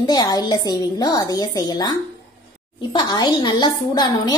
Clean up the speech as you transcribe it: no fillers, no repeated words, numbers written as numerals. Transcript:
எந்த ஆயிலில் செய்வீங்களோ அதையே செய்யலாம். இப்போ ஆயில் நல்லா சூடானோடனே.